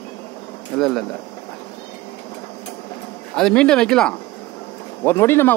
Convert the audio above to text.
இல்லை இல்லை இல்லை, அது மீண்டும் வைக்கலாம். ஒரு நொடி நம்ம.